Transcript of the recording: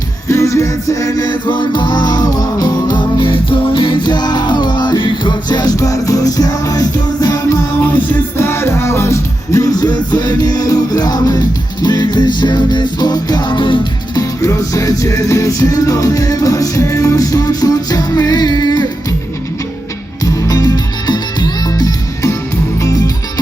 Już więcej nie dzwoń mała, bo na mnie to nie działa. I chociaż bardzo chciałaś, to za mało się starałaś. Już więcej nie rób dramy, nigdy się nie spotkamy. Proszę cię dziewczyno, nie baw się już uczuciami.